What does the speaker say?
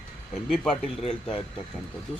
MB Patil ಹೇಳ್ತಾ ಇರ್ತಕ್ಕಂಥದ್ದು.